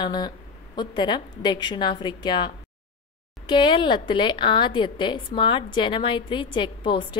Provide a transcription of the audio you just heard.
ആണ്? ഉത്തരം ദക്ഷിണാഫ്രിക്ക. കേരളത്തിലെ ആദ്യത്തെ smart Janamaithri check post.